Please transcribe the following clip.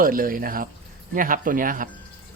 ปิดเลยนะครับ เนี่ยครับตัวเนี้ยครับ